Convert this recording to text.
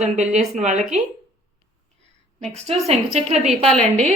Bill చేసిన వాళ్ళకి. Next శంకుచక్ర దీపాలండి.